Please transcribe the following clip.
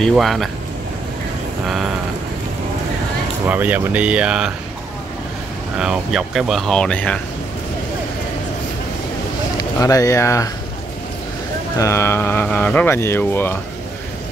Đi qua nè. Và bây giờ mình đi dọc cái bờ hồ này ha. Ở đây rất là nhiều.